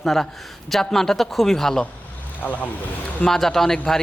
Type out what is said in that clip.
আপনারা। জাতমানটা তো খুবই ভালো। আলহামদুলিল্লাহ। মাজাটা অনেক ভারী।